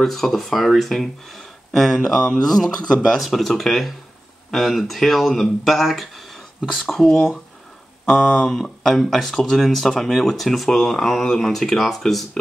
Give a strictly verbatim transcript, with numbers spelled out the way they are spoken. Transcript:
It's called the fiery thing. And um, it doesn't look like the best, but it's okay. And the tail in the back looks cool. Um, I, I sculpted it and stuff. I made it with tinfoil, and I don't really want to take it off because